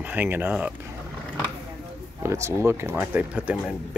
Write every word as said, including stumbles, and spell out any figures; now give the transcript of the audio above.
Hanging up. But it's looking like they put them in.